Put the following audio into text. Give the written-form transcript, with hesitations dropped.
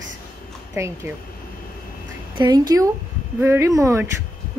Thank you. Thank you very much.